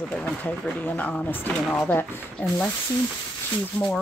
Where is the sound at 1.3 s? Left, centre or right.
Left.